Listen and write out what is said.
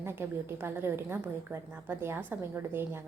ഒക്കെ ബ്യൂട്ടി പാർലറിൽ ഒരുങ്ങാൻ പോയേക്കുമായിരുന്നു. അപ്പോൾ ദേ ആ സമയം കൊണ്ട് ദേ ഞങ്ങൾ.